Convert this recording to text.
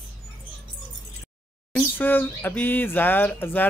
Friends, अभी ज़ाहिर।